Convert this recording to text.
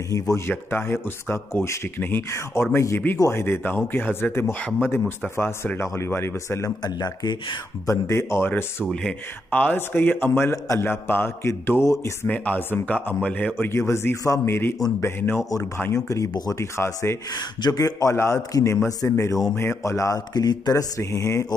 नहीं, वो यकता है, उसका कोई शरीक नहीं। और मैं ये भी गवाही देता हूँ कि हज़रत मोहम्मद मुस्तफ़ा सल्लल्लाहु अलैहि वसल्लम अल्लाह के बंदे और रसूल हैं। आज का ये अमल अल्लाह पाक के दो इस्म आज़म का अमल है और ये वजीफ़ा मेरी उन बहनों और भाइयों के लिए बहुत ही ख़ास है जो कि औलाद की नेमत से महरूम हैं, औलाद के लिए तरस रहे हैं।